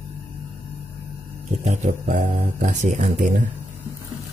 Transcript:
Kita coba kasih antena.